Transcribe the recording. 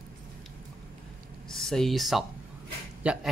41。